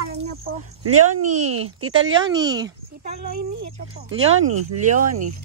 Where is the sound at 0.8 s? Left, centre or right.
Right.